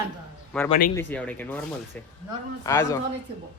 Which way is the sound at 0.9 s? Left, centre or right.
Centre.